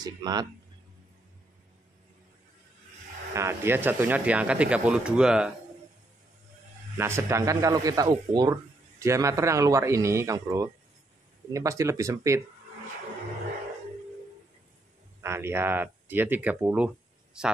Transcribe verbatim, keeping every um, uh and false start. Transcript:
Sigmat. Nah, dia jatuhnya di angka tiga puluh dua. Nah, sedangkan kalau kita ukur diameter yang luar ini, Kang Bro, ini pasti lebih sempit. Nah, lihat, dia tiga puluh satu.